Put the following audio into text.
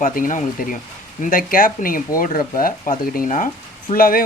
பார்த்தீங்கன்னா உங்களுக்கு தெரியும். இந்த கேப் நீங்கள் போடுறப்ப பார்த்துக்கிட்டிங்கன்னா ஃபுல்லாகவே.